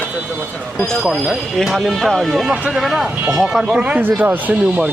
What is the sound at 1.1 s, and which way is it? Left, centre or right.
Speech, centre.